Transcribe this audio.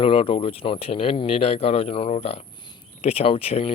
လို့တော့လို့ကျွန်တော်ထင်တယ်။နေတိုက်ကတော့ကျွန်တော်တို့ဒါတခြားချိန်။